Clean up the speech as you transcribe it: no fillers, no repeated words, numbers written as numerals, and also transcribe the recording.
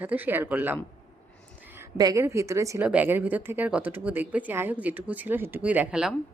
সাথে শেয়ার করলাম। ব্যাগের ভিতরে ছিল, ব্যাগের ভিতর থেকে আর কতটুকু দেখবে, যাই হোক যেটুকু ছিল সেটুকুই দেখালাম।